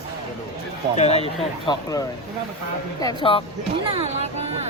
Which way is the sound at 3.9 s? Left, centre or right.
Centre.